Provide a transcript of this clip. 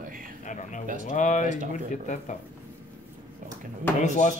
I don't know why you would get that thought. When was the last